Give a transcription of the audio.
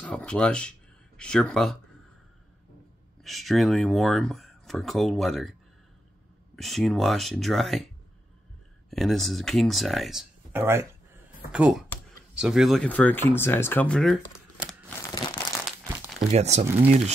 Plush Sherpa, extremely warm for cold weather. Machine wash and dry. And this is a king size. All right, cool. So if you're looking for a king size comforter, we got something new to